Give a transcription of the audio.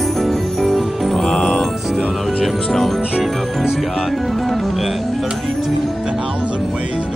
Wow, still no gemstones shooting up in the sky. Yeah, 32,000 ways to